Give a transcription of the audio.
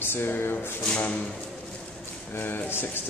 Cereal from 60.